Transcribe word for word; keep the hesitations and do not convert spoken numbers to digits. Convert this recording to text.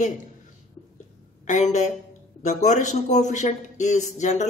Okay. And uh, the correlation coefficient is generally